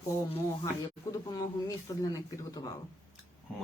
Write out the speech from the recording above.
Допомога? Яку допомогу місто для них підготувало?